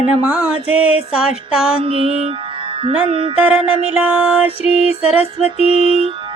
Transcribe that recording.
माझे साष्टांगी. नंतर नमिला श्री सरस्वती.